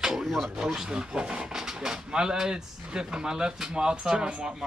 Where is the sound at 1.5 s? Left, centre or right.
Centre.